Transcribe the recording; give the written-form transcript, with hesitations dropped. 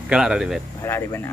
Galak ra, Dik Bet? Galak, Dik Bet.